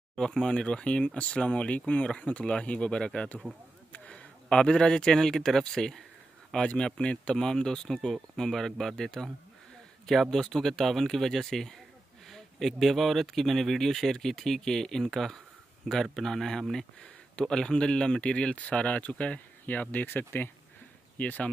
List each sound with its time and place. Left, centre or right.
0.1 s speech: centre
10.3 s speech: centre; by 19.4 s left
19.6 s speech: left
21.2 s speech: left